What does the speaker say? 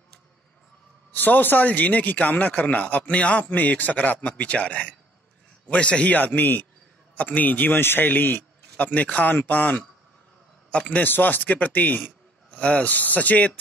100 साल जीने की कामना करना अपने आप में एक सकारात्मक विचार है। वैसे ही आदमी अपनी जीवन शैली, अपने खान पान, अपने स्वास्थ्य के प्रति सचेत।